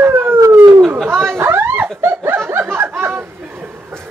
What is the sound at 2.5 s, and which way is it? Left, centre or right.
Snicker, right.